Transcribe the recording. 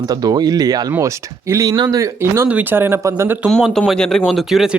ಇಲ್ಲಿ ಆಲ್ಮೋಸ್ಟ್. ಇಲ್ಲಿ ಇನ್ನೊಂದು ವಿಚಾರ ಏನಪ್ಪ ಅಂತಂದ್ರೆ, ತುಂಬ ತುಂಬ ಜನರಿಗೆ ಒಂದು ಕ್ಯೂರಿಯಾಸಿಟಿ.